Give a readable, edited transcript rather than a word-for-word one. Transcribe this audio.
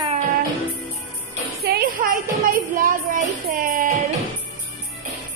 Say hi to my vlog, Rysel.